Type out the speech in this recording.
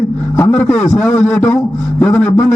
అందరికీ సేవలు చేయటం, ఏదైనా ఇబ్బంది.